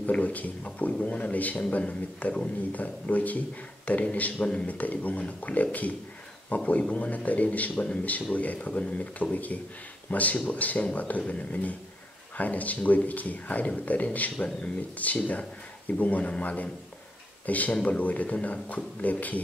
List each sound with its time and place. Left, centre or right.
0.0 s speech: left
4.6 s speech: left